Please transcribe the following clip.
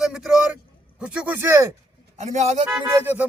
मित्रवर खुशी खुशी आहे आणि मी आजच मीडियाच्या समोर.